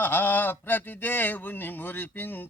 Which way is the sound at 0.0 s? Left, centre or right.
Left.